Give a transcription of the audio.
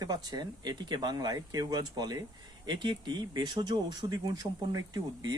পাচ্ছেন এটিকে বাংলায় কেউ গাছ বলে। এটি একটি ভেষজ ঔষধি গুণসম্পন্ন একটি উদ্ভিদ।